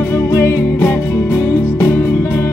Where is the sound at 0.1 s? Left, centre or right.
Left.